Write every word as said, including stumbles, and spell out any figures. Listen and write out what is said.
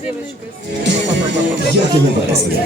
п'ятого вересня.